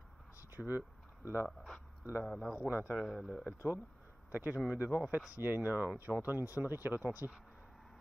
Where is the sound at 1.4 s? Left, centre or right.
Centre.